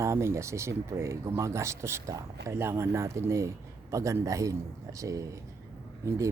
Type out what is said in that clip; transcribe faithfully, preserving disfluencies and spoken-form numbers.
Namin kasi siyempre gumagastos ka, kailangan natin eh pagandahin kasi hindi.